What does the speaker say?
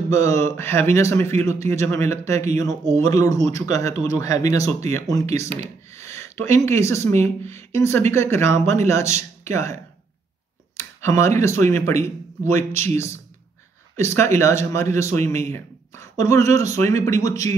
Heaviness हमें feel होती है, जब हमें लगता है कि ओवरलोड हो चुका है, तो जो हैवीनेस होती है उन केस में, तो इन केसेस में इन सभी का एक रामबाण इलाज क्या है? हमारी रसोई में पड़ी वो एक चीज़, इसका इलाज हमारी रसोई में ही है। और वो जो रसोई में पड़ी वो चीज़।